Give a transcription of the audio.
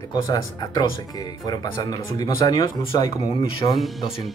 De cosas atroces que fueron pasando en los últimos años. Incluso hay como 1.200.000.